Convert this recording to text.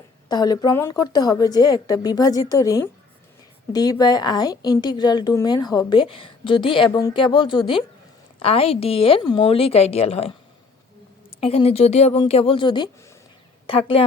তাহলে প্রমাণ করতে হবে যে একটা বিভাজিত ring D by I integral domain হবে যদি এবং কেবল যদি I D এর মৌলিক আইডিয়াল হয়। এখানে যদি এবং কেবল যদি থাকলে।